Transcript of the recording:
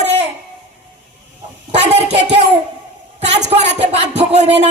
তাদেরকে কেউ কাজ করাতে বাধ্য করবে না।